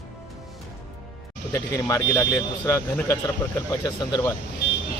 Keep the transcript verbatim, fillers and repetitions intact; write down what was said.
तो त्या ठिकाणी मार्गी लागले. दुसरा घनकचरा प्रकल्पाच्या संदर्भात.